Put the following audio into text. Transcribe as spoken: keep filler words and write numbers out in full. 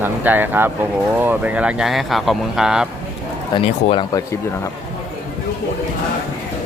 ลังใจครับ โอ้โห เป็นกำลังใจให้ค่ะขอบคุณครับ ตอนนี้ครูกำลังเปิดคลิปอยู่นะครับ